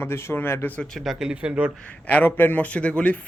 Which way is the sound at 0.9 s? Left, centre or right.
Centre.